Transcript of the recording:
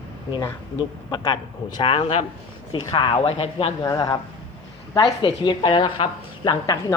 นี่นะลูกประกัดหูช้างนะครับ สีขาว white platinum อยู่แล้วนะครับ ได้เสียชีวิตไปแล้วนะครับ หลังจากที่